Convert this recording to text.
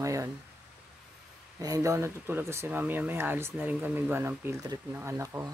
Ngayon. Kaya hindi ako natutulog kasi mamaya-maya alis na rin kami gawa ng field trip ng anak ko.